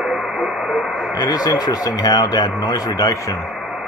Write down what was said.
It is interesting how that noise reduction